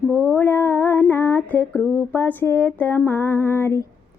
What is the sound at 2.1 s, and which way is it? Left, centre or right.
Female singing, left.